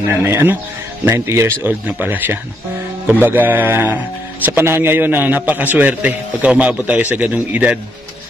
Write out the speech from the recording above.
Nanay, ano? 90 years old na pala siya. No? Kumbaga, sa panahon ngayon na napakaswerte pagka umabot tayo sa ganung edad.